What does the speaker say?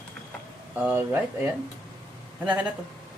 Alright, ayan. Hana to.